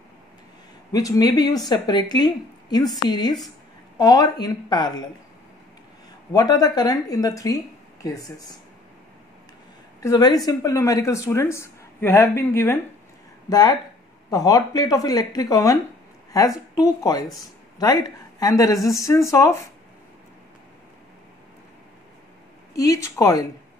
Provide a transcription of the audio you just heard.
which may be used separately, in series or in parallel. What are the current in the three cases? It is a very simple numerical, students. You have been given that the hot plate of electric oven has two coils, right? And the resistance of each coil